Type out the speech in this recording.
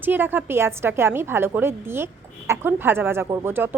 কুচিয়ে রাখা পেঁয়াজটাকে আমি ভালো করে দিয়ে এখন ভাজা ভাজা করব। যত।